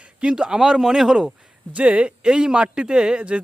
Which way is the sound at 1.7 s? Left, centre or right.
Right.